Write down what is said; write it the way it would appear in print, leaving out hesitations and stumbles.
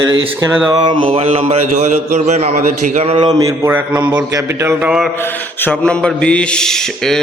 স্ক্রিনে দেওয়া মোবাইল নাম্বারে যোগাযোগ করবেন। আমাদের ঠিকানা হলো মিরপুর 1 নম্বর capital tower, shop number 20।